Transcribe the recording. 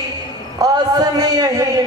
आसन यही।